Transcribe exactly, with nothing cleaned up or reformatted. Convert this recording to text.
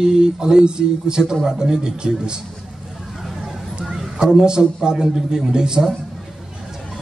अलैँचीको क्षेत्रबाट नै देखिएको छ। क्रमशः उत्पादन वृद्धि हुँदैछ।